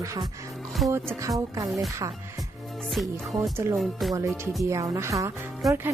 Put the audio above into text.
นะคะ โคตรจะเข้ากันเลยค่ะ สีโคตรจะลงตัวเลยทีเดียวนะคะ รถคัน